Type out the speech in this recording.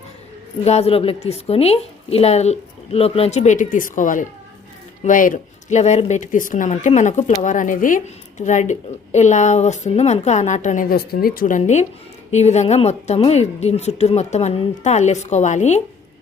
గాజు లోపలికి తీసుకొని ఇలా లోపల నుంచి బయటికి తీసుకోవాలి వైర్. ఇలా వైర్ బయటికి తీసుకున్నామంటే మనకు ఫ్లవర్ అనేది రెడీ ఎలా వస్తుందో మనకు ఆ నాట్ అనేది వస్తుంది. చూడండి, ఈ విధంగా మొత్తము దీని చుట్టూరు మొత్తం అంతా అల్లేసుకోవాలి.